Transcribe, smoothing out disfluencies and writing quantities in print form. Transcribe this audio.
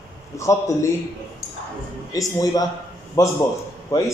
الخط اللي إيه؟ اسمه إيه بقى؟ bus bar. كويس.